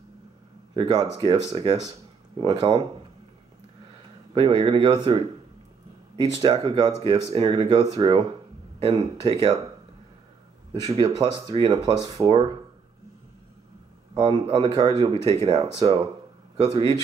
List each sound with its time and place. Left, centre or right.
0.7 s speech: centre
4.3 s speech: centre
10.7 s speech: centre
14.1 s speech: centre
16.7 s speech: centre